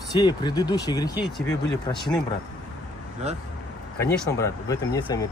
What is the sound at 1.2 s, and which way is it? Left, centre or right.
Speech, centre.